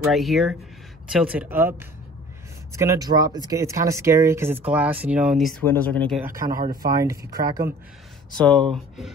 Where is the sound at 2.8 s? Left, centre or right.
Centre.